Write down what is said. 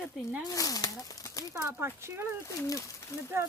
തിന്നാൻ നേരം. ഈ പക്ഷികൾ ഇത് തിന്നും. എന്നിട്ട്.